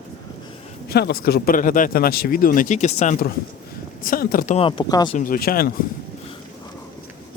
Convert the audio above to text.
Ще раз кажу, переглядайте наші відео не тільки з центру. Центр то ми вам показуємо, звичайно.